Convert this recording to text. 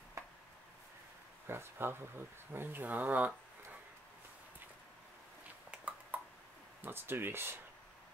Craft a powerful focus ranger. Alright. Let's do this.